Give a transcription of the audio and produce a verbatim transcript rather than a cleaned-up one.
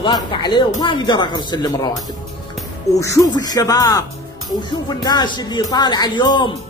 ضاغطة عليه وما أقدر أسلم الرواتب. وشوف الشباب وشوف الناس اللي طالعه اليوم.